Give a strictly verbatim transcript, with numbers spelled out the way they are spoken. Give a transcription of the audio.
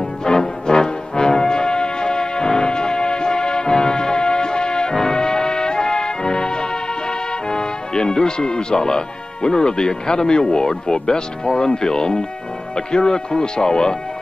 In Dersu Uzala, winner of the Academy Award for Best Foreign Film, Akira Kurosawa.